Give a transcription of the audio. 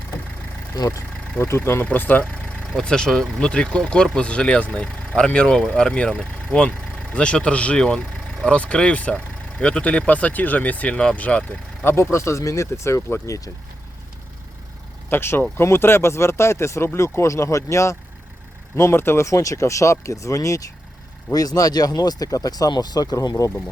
От тут воно просто, оце що внутрі корпус железный, армірований. Вон за счет ржи он розкрився. І отут или пасатіжами сильно обжати, або просто змінити цей уплотнитель. Так що, кому треба, звертайтесь, роблю кожного дня. Номер телефончика в шапці, дзвоніть. Виїзна діагностика, так само все кругом робимо.